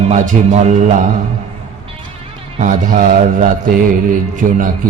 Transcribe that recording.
মাঝি মল্লা, আধার রাতের জোনাকি।